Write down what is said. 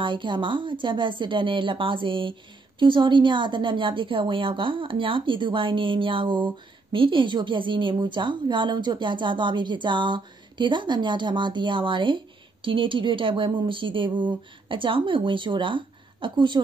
ခန့်မှာ ကြမ်းဖက်စစ်တပ်နဲ့လက်ပါစီပြူစောတိများတနက်များပစ်ခတ်ဝင်ရောက်ကအများပြည်သူပိုင်နေများကိုမီးတင်ရှို့ဖျက်ဆီးနေမှုကြောင့် ရွာလုံးကျွတ်ပြာကျသွားပြီဖြစ်ကြောင်း ဒေသခံများထံမှသိရပါသည်။ ဒီနေ့ထိတွေ့တိုက်ပွဲမှုမရှိသေးဘူး။ အကြောင်းမဲ့ဝင်ရှို့တာအခုရှို့